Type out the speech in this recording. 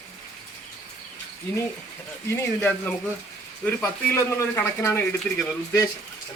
ഇനി ഇതിന്റെ അകത്ത് നമുക്ക് ഒരു 10 കിലോ എന്നുള്ളൊരു കണക്കിനാണ് എടുത്തിരിക്കുന്നത്, ഒരു ഉദ്ദേശം.